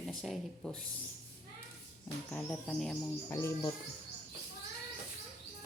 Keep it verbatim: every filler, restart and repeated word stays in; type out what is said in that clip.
Na siya hipos. Ang kalat pa niya mong palibot.